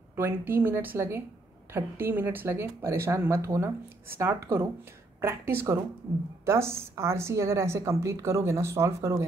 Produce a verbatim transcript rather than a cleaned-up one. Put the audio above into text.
Twenty minutes लगे, thirty minutes लगे, परेशान मत होना, स्टार्ट करो, प्रैक्टिस करो। दस आरसी अगर ऐसे कंप्लीट करोगे ना, सॉल्व करोगे।